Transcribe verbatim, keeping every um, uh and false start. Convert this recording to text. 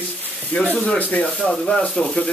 Jūs uzrakstījāt tādu vēstuli, kad.